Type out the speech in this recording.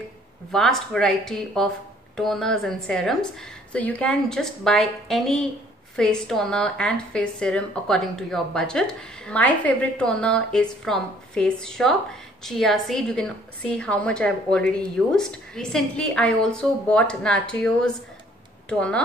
Vast variety of toners and serums, so you can just buy any face toner and face serum according to your budget. My favorite toner is from Face Shop, Chia Seed. You can see how much I've already used. Recently, I also bought Natio's toner.